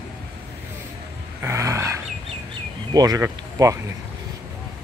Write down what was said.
Боже, как тут пахнет.